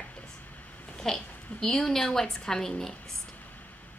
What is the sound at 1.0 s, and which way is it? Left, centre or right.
A woman's voice, centre.